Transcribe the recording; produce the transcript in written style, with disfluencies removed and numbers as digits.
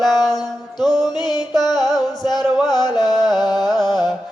তুমি কাউসারওয়ালা।